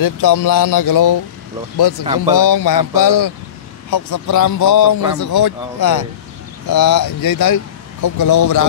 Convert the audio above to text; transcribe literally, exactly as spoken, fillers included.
រៀបចំឡានឲ្យគីឡូបឺតសង្គមផង បាទ ប្រាំពីរ ហុកសិបប្រាំផង មួយសុខូច បាទ អឺ និយាយទៅគ្រប់គីឡូបណ្ដោយ។